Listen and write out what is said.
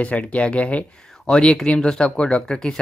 Decide किया गया है। और ये क्रीम दोस्तों आपको डॉक्टर की।